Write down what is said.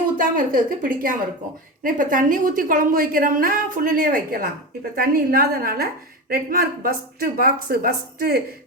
ஊற்றாமல் இருக்கிறதுக்கு பிடிக்காமல் இருக்கும். ஏன்னா இப்போ தண்ணி ஊற்றி குழம்பு வைக்கிறோம்னா ஃபுல்லுலேயே வைக்கலாம். இப்போ தண்ணி இல்லாதனால red mark first box first.